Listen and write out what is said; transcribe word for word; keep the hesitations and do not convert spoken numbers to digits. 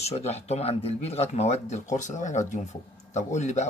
شوية دول احطهم عند ال B لغاية ما اودي القرص ده وبعدين اوديهم فوق. طب قول لي بقى.